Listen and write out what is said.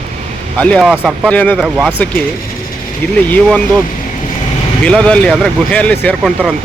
ಅಲ್ಲಿ ಆ ಸರ್ಪ ಏನಿದೆ ವಾಸುಕಿ ಇಲ್ಲಿ ಈ ಒಂದು ಬಿಲದಲ್ಲಿ ಅಂದರೆ ಗುಹೆಯಲ್ಲಿ ಸೇರ್ಕೊಳ್ತಾರಂತೆ.